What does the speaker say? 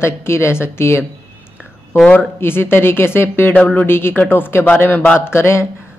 तक की रह सकती है। और इसी तरीके से PWD की कट ऑफ के बारे में बात करें।